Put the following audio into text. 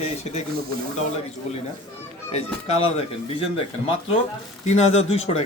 সেটাই কিন্তু বলি, উল্টাপাল্টা কিছু বলি না। এই যে কালার দেখেন, ডিজাইন দেখেন, মাত্র 3200 টাকা।